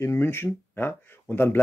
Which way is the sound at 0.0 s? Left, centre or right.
Left.